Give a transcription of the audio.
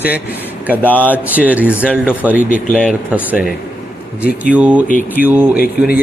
છે. કદાચ રિઝલ્ટ ફરી ડિક્લેર થશે. જીક્યુ, એક્યુ, એક્યુની.